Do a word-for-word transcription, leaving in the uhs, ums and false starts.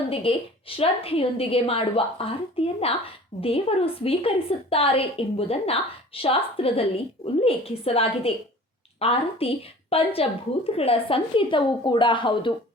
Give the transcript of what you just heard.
ಶ್ರದ್ಧೆಯೊಂದಿಗೆ ಮಾಡುವ ಆರತಿಯನ್ನ ದೇವರು ಸ್ವೀಕರಿಸುತ್ತಾರೆ ಎಂಬುದನ್ನು ಶಾಸ್ತ್ರದಲ್ಲಿ ಉಲ್ಲೇಖಿಸಲಾಗಿದೆ. ಆರತಿ ಪಂಚಭೂತಗಳ ಸಂಕೇತವೂ ಕೂಡ ಹೌದು.